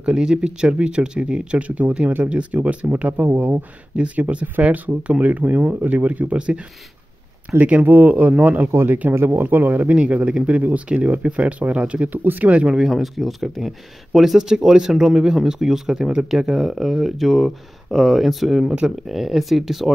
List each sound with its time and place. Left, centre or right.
0.0 s speech: centre; by 3.6 s right
3.9 s speech: right
7.8 s speech: right
9.1 s speech: right
12.2 s speech: right
12.6 s speech: centre
12.9 s speech: centre